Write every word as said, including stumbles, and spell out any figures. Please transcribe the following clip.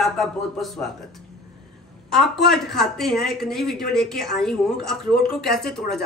आपका बहुत बहुत स्वागत। आपको आज दिखाते हैं, एक नई वीडियो लेके आई हूँ, अखरोट को कैसे तोड़ा जाता।